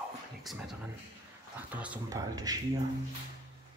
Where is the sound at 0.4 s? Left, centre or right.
Centre.